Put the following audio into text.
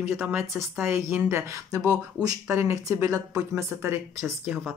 že ta moje cesta je jinde, nebo už tady nechci bydlet, pojďme se tady přestěhovat.